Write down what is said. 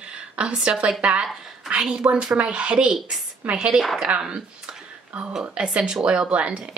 Stuff like that. I need one for my headaches, my headache essential oil blend.